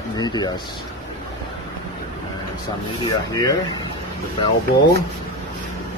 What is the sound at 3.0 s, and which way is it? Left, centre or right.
Speech, centre.